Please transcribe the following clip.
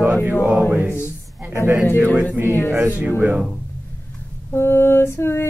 Love you always, and then do with me as you will. O sweet.